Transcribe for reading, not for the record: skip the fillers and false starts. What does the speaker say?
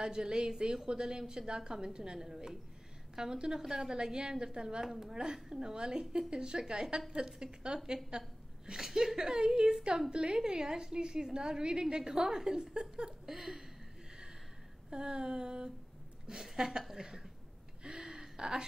جلۍ زه یې ښودلې یم چې دا کامنتونه نه لولي. کامنتونه خو دغه د لګیا یم درته لولم مړه، نو ولې شکایت ته څه کوې؟ He's complaining, Ashley, she's not reading the comments.